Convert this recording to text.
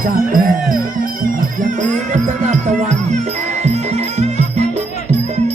จากแพ้ ยังมีครับทางด้านตะวัน